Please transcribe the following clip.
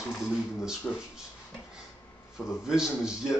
Who believed in the scriptures. For the vision is yet